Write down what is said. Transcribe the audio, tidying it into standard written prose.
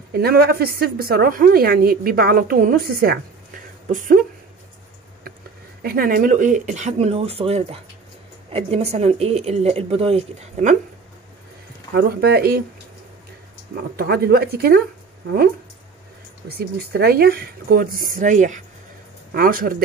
إنما بقى في الصيف بصراحة يعني بيبقى على طول نص ساعة. بصوا إحنا هنعمله إيه، الحجم اللي هو الصغير ده قد مثلا إيه البضايه كده، تمام. هروح بقى إيه مقطعاه دلوقتي كده اهو، واسيبه يستريح، الكور دي تستريح 10.